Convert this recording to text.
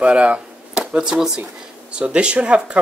But we'll see. So this should have come.